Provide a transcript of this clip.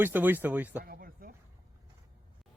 멋있어, 멋있어, 멋있어.